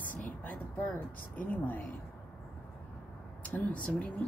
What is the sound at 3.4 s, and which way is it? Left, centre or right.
Speech, left.